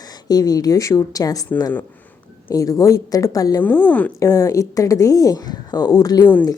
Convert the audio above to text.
ఈ video shoot చేస్తున్నాను. ఇదిగో ఇత్తడి పళ్ళెము, ఇత్తడిది ఉర్లి ఉంది.